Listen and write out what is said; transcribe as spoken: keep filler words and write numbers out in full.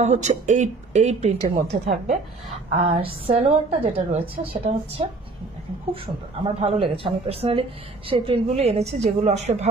হচ্ছে এই এই প্রিন্টের মধ্যে থাকবে। আর সালোয়ারটা যেটা রয়েছে সেটা হচ্ছে খুব সুন্দর, আমার ভালো লেগেছে। আমি পার্সোনালি সেই প্রিন্টগুলো এনেছি যেগুলো আসলে ভালো।